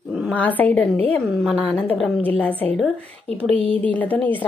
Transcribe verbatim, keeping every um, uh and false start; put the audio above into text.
మా సైడ్ అండి, మన అనంతపురం జిల్లా సైడు. ఇప్పుడు ఈ దీనితో ఈ.